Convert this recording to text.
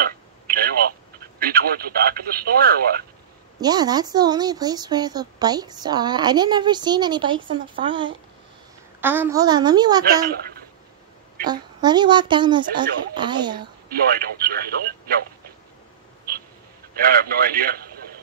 Okay, well, are you towards the back of the store or what? Yeah, that's the only place where the bikes are. I didn't ever seen any bikes in the front. Hold on. Let me walk down. Let me walk down this other aisle. No, I don't, sir. You don't? No. Yeah, I have no idea.